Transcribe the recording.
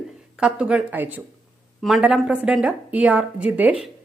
കത്തുകൾ അയച്ചു. മണ്ഡലം president ER Jithesh,